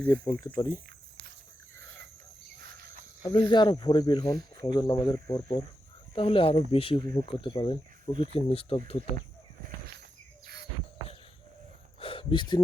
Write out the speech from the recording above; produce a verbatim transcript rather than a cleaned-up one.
দিয়ে বলতে পারি। আপনি যদি আরও ভোরে বের হন ফজর নামাজের পর পর, তাহলে আরও বেশি উপভোগ করতে পারবেন প্রকৃতির নিস্তব্ধতা, বিস্তীর্ণ।